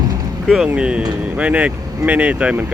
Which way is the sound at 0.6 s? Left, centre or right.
Centre.